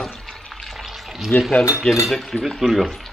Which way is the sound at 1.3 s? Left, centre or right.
Left.